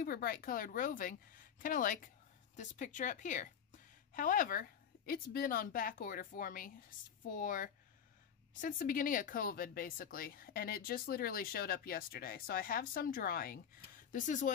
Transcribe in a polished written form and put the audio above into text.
Super bright colored roving, kind of like this picture up here. However, it's been on back order for me since the beginning of COVID, basically, and it just literally showed up yesterday. So I have some drying. This is what